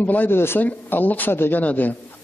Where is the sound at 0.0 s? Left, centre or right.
Left.